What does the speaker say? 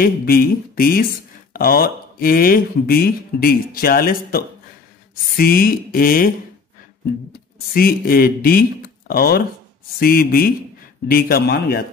B 30 और ABD 40, तो CAD और CBD का मान ज्ञात।